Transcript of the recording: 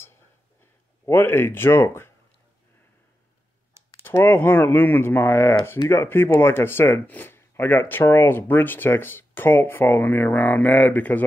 What a joke. 1200 lumens my ass. And you got people, like I said, I got Charles Bridgetech's cult following me around mad because